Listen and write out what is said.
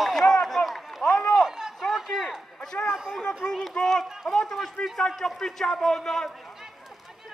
Saját maguk! Hallod? Szoki! A saját maguknak rúgunk gólt! Ha mondtam, hogy spiccák ki a picsába onnan!